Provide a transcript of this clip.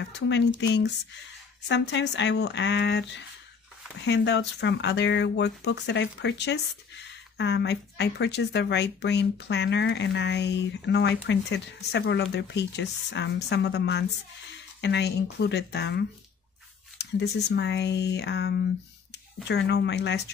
Too many things. Sometimes I will add handouts from other workbooks that I've purchased. I purchased the Right Brain Planner, and I know I printed several of their pages some of the months, and I included them. This is my journal, my last